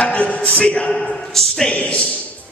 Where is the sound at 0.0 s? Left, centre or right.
Left.